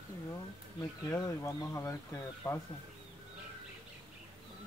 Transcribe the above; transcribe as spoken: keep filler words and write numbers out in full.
Yo me quedo y vamos a ver qué pasa.